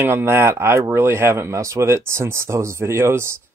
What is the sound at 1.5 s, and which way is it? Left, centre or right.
Speech, right.